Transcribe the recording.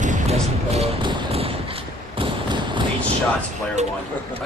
Yes, 8 shots, player one.